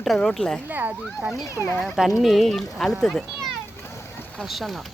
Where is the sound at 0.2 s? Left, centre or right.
Centre.